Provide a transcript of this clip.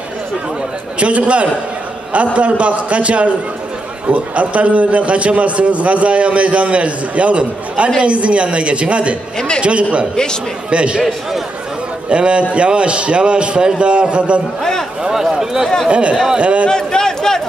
Çocuklar, atlar bak kaçar. Atların önünden kaçamazsınız. Kazaya meydan ver. Yavrum, annenizin yanına geçin hadi. Çocuklar. 5 mi? 5. Evet, yavaş yavaş Ferda arkadan. Evet, evet.